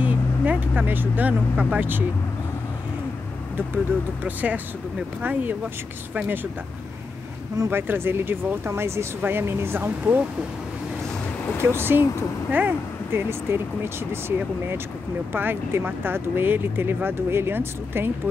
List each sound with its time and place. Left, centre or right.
0.0 s speech: right
3.5 s speech: right
7.7 s speech: right
11.6 s speech: right
13.3 s speech: right
15.3 s speech: right